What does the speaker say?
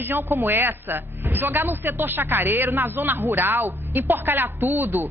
Região como essa, jogar no setor chacareiro, na zona rural, emporcalhar tudo.